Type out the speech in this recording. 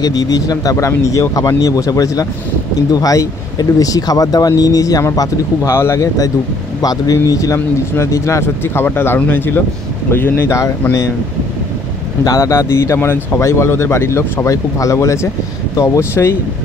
দিয়ে দিয়েছিলাম। তারপর আমি নিজেও খাবার নিয়ে বসে পড়েছিলাম, কিন্তু ভাই একটু বেশি খাবার দাবার নিয়ে নিয়েছি। আমার পাতুরি খুব ভালো লাগে, তাই দু পাতুরি নিয়েছিলাম, ইলিশ মাছ নিয়েছিলাম। আর সত্যি খাবারটা দারুণ হয়েছিল। ওই জন্যই মানে দাদাটা দিদিটা মানে সবাই বলো, ওদের বাড়ির লোক সবাই খুব ভালো বলেছে। তো অবশ্যই।